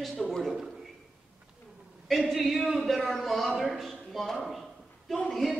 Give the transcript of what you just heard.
Just a word of caution. And to you that are mothers, moms, don't hinder.